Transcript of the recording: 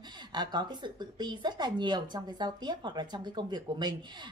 Có cái sự tự ti rất là nhiều trong cái giao tiếp hoặc là trong cái công việc của mình.